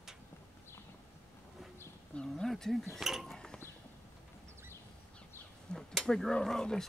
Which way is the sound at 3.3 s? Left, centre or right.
Centre.